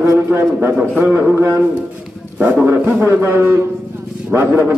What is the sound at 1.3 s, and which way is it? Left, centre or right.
Speech, right.